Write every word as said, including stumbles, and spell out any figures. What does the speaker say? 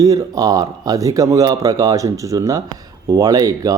Are అధికముగా ప్రకాశించుచున్న వళై.